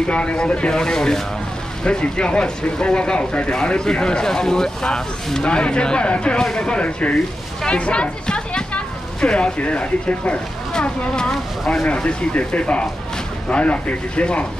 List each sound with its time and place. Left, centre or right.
0.1 s speech: left
10.7 s speech: centre
11.8 s speech: left